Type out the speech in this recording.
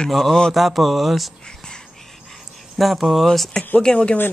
Oo, tapos, ay, wag yan, wag yan, wag yan.